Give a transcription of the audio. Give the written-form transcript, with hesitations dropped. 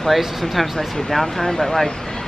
Play, so sometimes it's nice to get downtime, but like,